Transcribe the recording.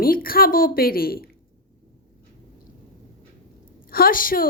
খাবো পেরে। হর্ষ।